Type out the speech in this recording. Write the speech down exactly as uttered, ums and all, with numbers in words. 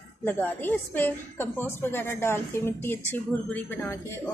लगा दी इस पर कंपोस्ट वगैरह डाल के, मिट्टी अच्छी भुरभुरी बना के।